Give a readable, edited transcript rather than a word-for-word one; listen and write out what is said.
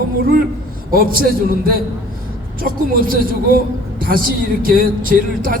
허물을 없애주는데 조금 없애주고 다시 이렇게 죄를 따.